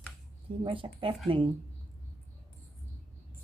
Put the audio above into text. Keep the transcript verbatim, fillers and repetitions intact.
ทิ้งไว้สักแป๊บหนึ่ง